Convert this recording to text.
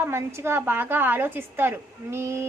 మంచిగా బాగా ఆలోచిస్తారు. మీ.